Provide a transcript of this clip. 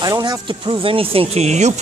I don't have to prove anything to you. You